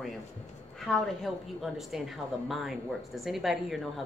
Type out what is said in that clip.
How to help you understand how the mind works. Does anybody here know how